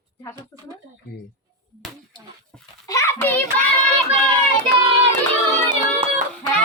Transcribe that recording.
Happy birthday to you.